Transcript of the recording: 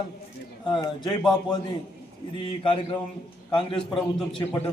జై బాపు అని ఇది ఈ కార్యక్రమం కాంగ్రెస్ ప్రభుత్వం చేపట్టడం.